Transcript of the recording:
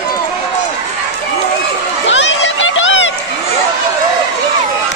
Do it, you can do it.